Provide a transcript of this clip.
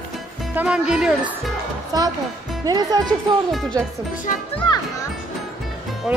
Tamam, geliyoruz. Sağ taraf. Neresi açıksa orada oturacaksın. Boşalttılar mı?